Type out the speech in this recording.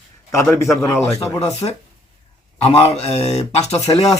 তাদের বিচার যেন আল্লাহ। ভোট আছে আমার, 5টা ছেলে আছে।